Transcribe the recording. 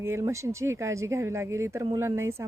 मशीनचीही काळजी घ्यावी लागेल, इतर मुलांनाही.